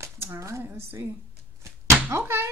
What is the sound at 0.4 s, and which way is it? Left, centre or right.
Speech, right.